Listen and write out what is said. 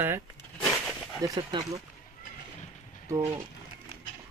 है, देख सकते हैं आप लोग। तो।